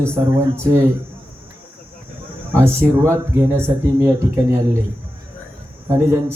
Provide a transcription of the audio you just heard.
सर्वांचे आशीर्वाद घेण्यासाठी मी या ठिकाणी आलेलो आहे आणि ज्यांचे.